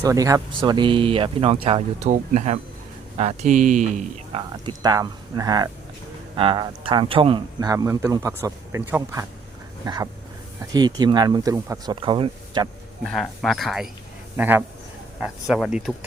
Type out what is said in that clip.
สวัสดีครับ สวัสดีพี่น้องชาว YouTube นะครับ ที่ ติดตามนะฮะ ทางช่องนะครับเมืองตะลุงผักสดเป็นช่องผัก นะครับ ที่ทีมงานเมืองตะลุงผักสดเขาจัดนะฮะมาขายนะครับ สวัสดีทุก